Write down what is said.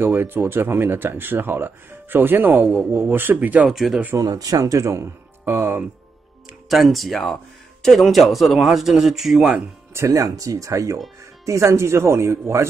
各位做这方面的展示好了。首先呢，我是比较觉得说呢，像这种战戟啊这种角色的话，它是真的是 G1 前两季才有，第三季之后我还是。